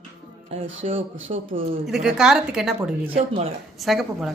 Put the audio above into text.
அது சோப்பு. இதுக்கு காரத்துக்கு என்ன போடுவீங்க? சோப்பு மிளகா. சிகப்பு மிளகா.